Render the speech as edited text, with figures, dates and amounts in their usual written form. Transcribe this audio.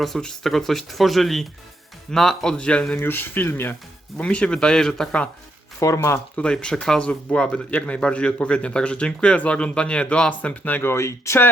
Prostu z tego coś tworzyli na oddzielnym już filmie. Bo mi się wydaje, że taka forma tutaj przekazu byłaby jak najbardziej odpowiednia. Także dziękuję za oglądanie, do następnego i cześć!